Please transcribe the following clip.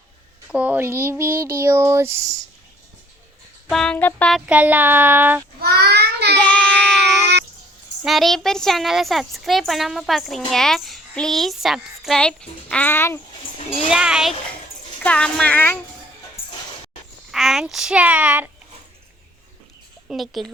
கோழி வீடியோஸ். வாங்க பார்க்கலாம். நிறைய பேர் சேனலை சப்ஸ்கிரைப் பண்ணாமல் பார்க்குறீங்க. Please subscribe and like, comment and share. இன்னைக்கு.